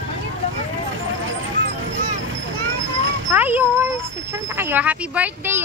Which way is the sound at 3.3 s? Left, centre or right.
Centre.